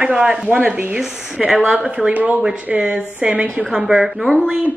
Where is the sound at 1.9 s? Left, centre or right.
Right.